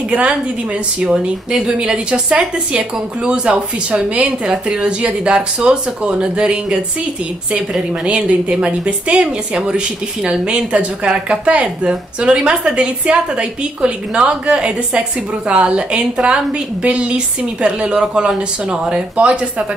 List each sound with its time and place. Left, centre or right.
0.1 s a woman's voice: right
8.0 s a woman's voice: right